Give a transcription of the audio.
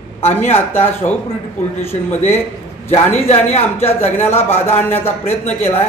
आम्ही आता शाहूपुरी पोलीस स्टेशनमध्ये ज्यांनी ज्यांनी आमच्या जगण्याला बाधा आणण्याचा प्रयत्न केला आहे.